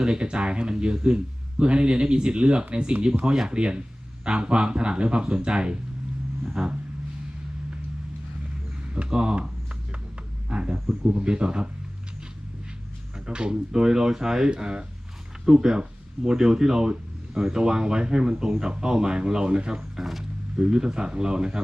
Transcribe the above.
เลยกระจายให้มันเยอะขึ้น เพื่อให้นักเรียนได้มีสิทธิ์เลือกในสิ่งที่เขาอยากเรียนตามความถนัดและความสนใจ นะครับ แล้วก็ เดี๋ยวคุณครูมาเบียร์ต่อครับ ครับผมโดยเราใช้ รูปแบบโมเดลที่เราจะวางไว้ให้มันตรงกับเป้าหมายของเรานะครับ หรือยุทธศาสตร์ของเรานะครับ